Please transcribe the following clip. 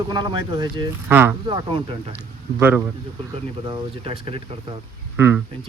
कोणाला माहीत असायचे? तो अकाउंटंट आहे. जे कुलकर्णी पदावर जे टॅक्स कलेक्ट करतात. त्यांची.